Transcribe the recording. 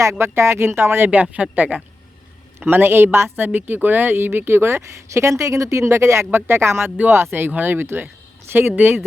এক ভাগ টাকা কিন্তু আমাদের ব্যবসার টাকা, মানে এই বাচ্চা বিক্রি করে, বিক্রি করে সেখান থেকে কিন্তু 3 ভাগের 1 ভাগ টাকা আমার দেওয়া আছে এই ঘরের ভিতরে। সেই।